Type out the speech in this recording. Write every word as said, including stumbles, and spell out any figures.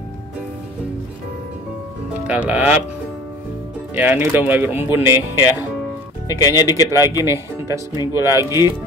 Kita lap. Ya, ini udah mulai berembun nih ya. Ini kayaknya dikit lagi nih, entah seminggu lagi.